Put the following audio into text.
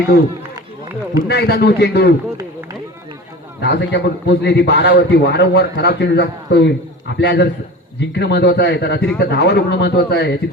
चेंडू, पुन्हा एकदा नो चेंडू. धावसंख्या पोहोचली ती 12 वरती. वारंवार खराब चेंडू टाकतोय. आपल्या जर जिंकणं महत्वाचं आहे तर अतिरिक्त धावा रोखणं महत्वाचं आहे याची.